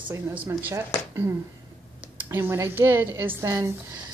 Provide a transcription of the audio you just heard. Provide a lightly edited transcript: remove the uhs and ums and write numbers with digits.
In those Manchette. And what I did is then